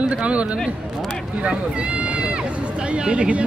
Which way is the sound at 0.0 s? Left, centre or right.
Right.